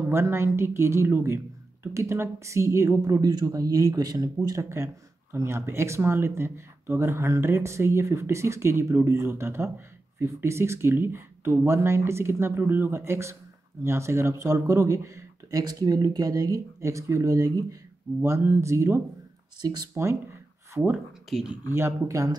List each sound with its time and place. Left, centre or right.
0.1 s speech: right
3.0 s speech: right
4.6 s speech: right
18.2 s speech: right
19.6 s speech: right
19.9 s speech: right
21.3 s speech: centre
21.7 s speech: right
22.1 s speech: right